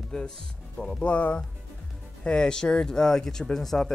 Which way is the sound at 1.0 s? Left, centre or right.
Left.